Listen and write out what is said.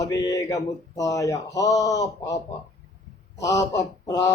వేగముత్థాయ హా పాప పాప.